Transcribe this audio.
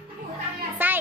Say.